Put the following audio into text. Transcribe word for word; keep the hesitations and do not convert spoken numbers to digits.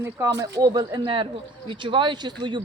Обленерго, відчуваючи свою.